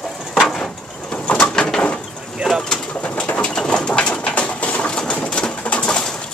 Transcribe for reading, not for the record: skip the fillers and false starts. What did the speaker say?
Get up.